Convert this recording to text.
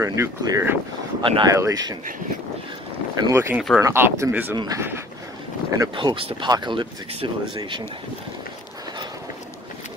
A nuclear annihilation and looking for an optimism in a post-apocalyptic civilization.